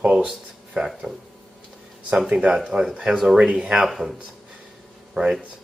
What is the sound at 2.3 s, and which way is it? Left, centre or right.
Speech, right.